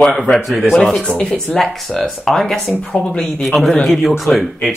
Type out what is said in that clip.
Won't have read through this article. If it's Lexus, I'm guessing probably the equivalent. I'm going to give you a clue. It's